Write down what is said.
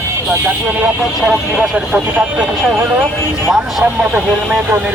জাতীয় নিরাপদ সড়ক দিবসের প্রতিপাদ্য বিষয় হল মানসম্মত হেলমেট ও।